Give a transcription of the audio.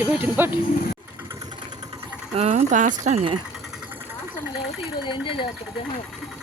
పెట్టిన పట్టు. పాస్టానే. కాబట్టి ఈరోజు ఎంజాయ్ చేస్తారు జనం.